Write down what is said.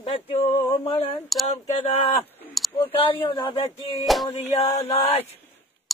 बिच ओ माड़ा इंसाफ कैदा, ओह् सारियां दा बिच ही औंदी आ लाश।